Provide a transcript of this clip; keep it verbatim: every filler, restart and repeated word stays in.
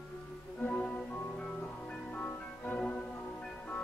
(no speech)